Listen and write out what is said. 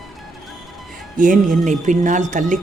ஏன் என்னை பின்னால் தள்ளி